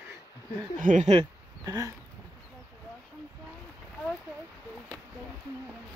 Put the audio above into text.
Like a Russian song. Okay.